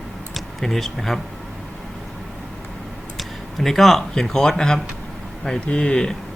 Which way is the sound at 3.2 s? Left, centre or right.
Centre.